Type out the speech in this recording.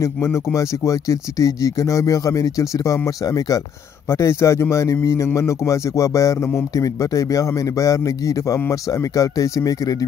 Nag mën na commencé ak waa Chelsea tey jii, gannaaw bi nga xamee ni Chelsea dafa am match amical. Ba tey Sadio Mané mii nag mën na commencé ak waa Bayern moom tamit, ba tey bi nga xamee ni Bayern gii dafa am match amical tey si mercredi.